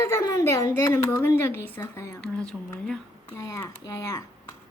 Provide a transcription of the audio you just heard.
샀는데 언제는 먹은 적이 있어서요. 아, 정말요? 야야, 야야.